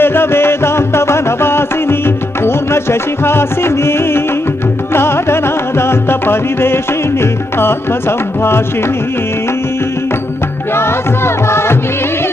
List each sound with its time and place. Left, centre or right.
0.0 s music: left
10.8 s music: left